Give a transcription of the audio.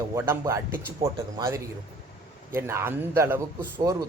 உடம்பு அடித்து போட்டது மாதிரி இருக்கும். என்ன அந்த அளவுக்கு சோர்வு.